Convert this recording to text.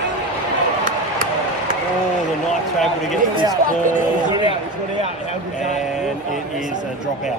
Oh, the Knights are able to get to this ball, and it is a dropout.